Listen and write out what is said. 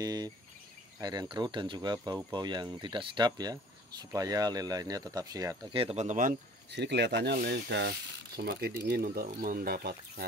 Air yang keruh dan juga bau-bau yang tidak sedap ya, supaya lelenya tetap sehat. Oke teman-teman, sini kelihatannya lele sudah semakin ingin untuk mendapat.